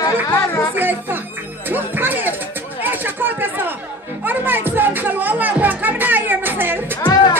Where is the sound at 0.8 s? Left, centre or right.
Right.